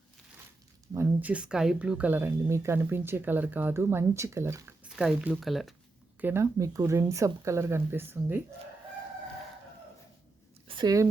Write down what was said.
మంచి sky blue colour అండి, మీకు కనిపించే కలర్ కాదు, మంచి colour, sky blue colour. ఓకేనా? మీకు రిన్ సబ్ కలర్ కనిపిస్తుంది. సేమ్.